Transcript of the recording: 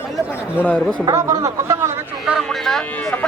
3000 ரூபாய் சொல்கிறாங்க. புத்தகங்களை வச்சு உட்கார முடியல.